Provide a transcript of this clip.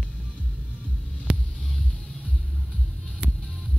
(no speech)